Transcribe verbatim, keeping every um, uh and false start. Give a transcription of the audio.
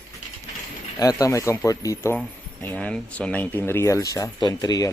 Eto, may comfort dito. Ayan. So nineteen riyal siya. twenty riyal.